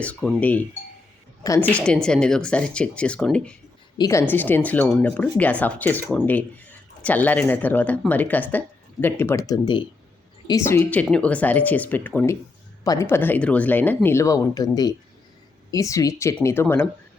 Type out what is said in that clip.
చేసుకోండి. కన్సిస్టెన్సీ అనేది ఒకసారి చెక్ చేసుకోండి. ఈ కన్సిస్టెన్సీలో ఉన్నప్పుడు గ్యాస్ ఆఫ్ చేసుకోండి. చల్లారిన తర్వాత మరి కాస్త గట్టి పడుతుంది. ఈ స్వీట్ చట్నీ ఒకసారి చేసి పెట్టుకోండి. 10-15 రోజులైనా నిల్వ ఉంటుంది. ఈ స్వీట్ చట్నీతో మనం